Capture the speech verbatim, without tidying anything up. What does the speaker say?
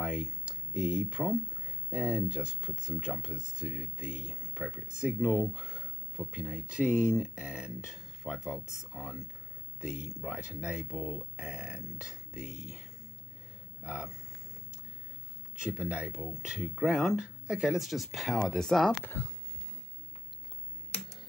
E E PROM and just put some jumpers to the appropriate signal for pin eighteen and five volts on the write enable and the uh, chip enable to ground. Okay, let's just power this up.